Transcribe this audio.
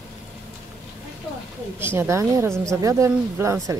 Śniadanie razem z obiadem w Lancel.